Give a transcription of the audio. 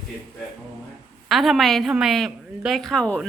7-8 โมงนะ อ่ะทำไมได้เข้า